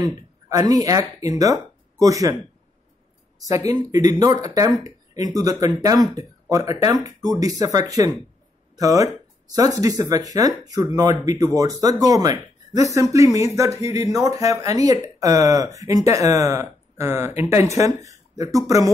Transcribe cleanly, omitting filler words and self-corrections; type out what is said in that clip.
Any act in the question. Second, he did not attempt into the contempt or attempt to disaffection. Third, such disaffection should not be towards the government. This simply means that he did not have any intention to promote.